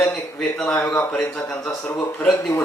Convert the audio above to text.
वेतन आयोगापर्यंतचा त्यांचा सर्व फरक देऊन.